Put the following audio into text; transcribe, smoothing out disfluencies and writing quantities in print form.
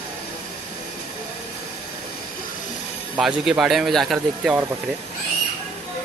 बाजू के बाड़े में जाकर देखते हैं और बकरे।